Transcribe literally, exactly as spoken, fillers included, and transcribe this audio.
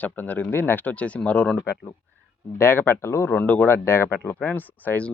చెప్పడం జరిగింది. నెక్స్ట్ వచ్చేసి మరో రెండు పెట్టలు, డేగ పెట్టలు, రెండు కూడా డేగ పెట్టలు ఫ్రెండ్స్. సైజులు.